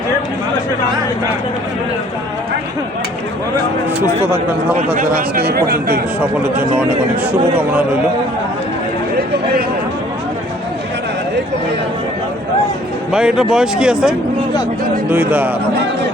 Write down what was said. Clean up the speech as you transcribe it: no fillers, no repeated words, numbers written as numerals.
সুস্থ থাকবেন, ভালো থাকবেন। আজকে এই পর্যন্তই। সকলের জন্য অনেক অনেক শুভকামনা রইল। ভাই, এটা বয়স কি আছে? দুই দাঁত।